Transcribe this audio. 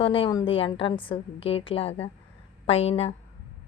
ఉంది entrance gate లాగా పైన.